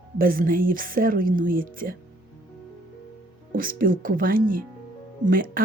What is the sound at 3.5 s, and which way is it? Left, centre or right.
Speech, right.